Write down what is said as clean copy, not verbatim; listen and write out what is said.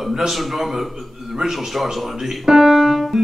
Nessun Dorma, the original starts on a D.